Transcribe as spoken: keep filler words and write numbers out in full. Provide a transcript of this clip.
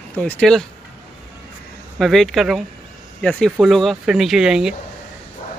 तो स्टिल मैं वेट कर रहा हूँ, जैसे ही फुल होगा फिर नीचे जाएंगे।